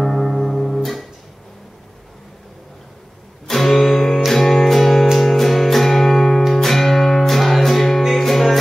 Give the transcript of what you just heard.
แต่จากนี้